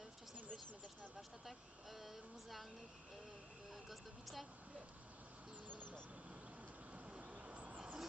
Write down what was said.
Wcześniej byliśmy też na warsztatach muzealnych w Gozdowicach i.